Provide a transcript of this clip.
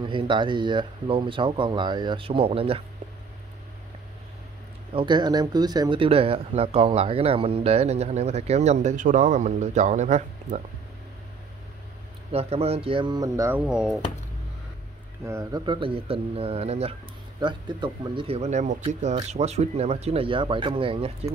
Hiện tại thì lô 16 còn lại số 1 anh em nha. Ok, anh em cứ xem cái tiêu đề là còn lại cái nào mình để này nha, anh em có thể kéo nhanh tới cái số đó và mình lựa chọn anh em ha. Đó. Rồi, cảm ơn anh chị em mình đã ủng hộ rất rất là nhiệt tình anh em nha. Rồi, tiếp tục mình giới thiệu với anh em một chiếc Swatch Switch này, chiếc này giá 700.000 nha. Chiếc.